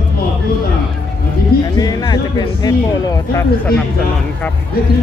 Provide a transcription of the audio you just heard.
อันนี้น่าจะเป็นเพชรโปโลครับสนับสนุนครับ